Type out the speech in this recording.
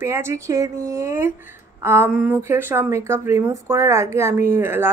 পেঁয়াজি খেয়ে নিয়ে মুখের সব মেকআপ রিমুভ করার আগে আমি।